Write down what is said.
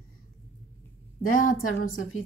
De-aia ați ajuns să fiți